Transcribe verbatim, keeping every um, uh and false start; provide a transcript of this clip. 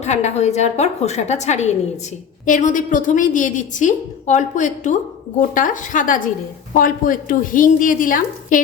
ঠান্ডা হয়ে যাওয়ার পর খোসাটা ছাড়িয়ে নিয়েছি। এর মধ্যে প্রথমেই দিয়ে দিচ্ছি অল্প একটু গোটা সাদা জিরে, অল্প একটু হিং দিয়ে দিলাম। এর।